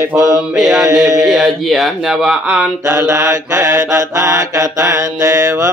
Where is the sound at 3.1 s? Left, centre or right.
Right.